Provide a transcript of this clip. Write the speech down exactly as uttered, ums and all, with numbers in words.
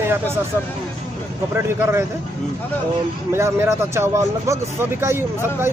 यहाँ पे सर सब कोऑपरेट भी कर रहे थे, तो मेरा मेरा तो अच्छा हुआ। लगभग सभी का ही सबका ही।